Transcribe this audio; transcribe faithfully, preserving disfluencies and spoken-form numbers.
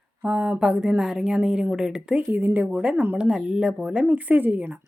പകുതി നാരങ്ങാ നീരും കൂടെ എടുത്ത് ഇതിന്റെ കൂടെ നമ്മൾ നല്ലപോലെ മിക്സ് ചെയ്യണം.